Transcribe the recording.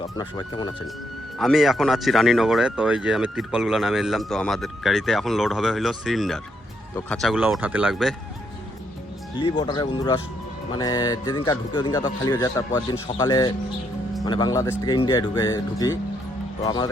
আপনার সবাই কেমন আছেন? আমি এখন আছি রানীনগরে। তো এই যে আমি তিরপলগুলো নামিয়ে দিলাম। তো আমাদের গাড়িতে এখন লোড হবে হইলো সিলিন্ডার, তো খাঁচাগুলো ওঠাতে লাগবে। হিলি বর্ডারে বন্ধুরা, মানে যেদিনকার ঢুকে ওদিনকার তো খালি হয়ে যায়, তারপর দিন সকালে মানে বাংলাদেশ থেকে ইন্ডিয়ায় ঢুকি। তো আমাদের।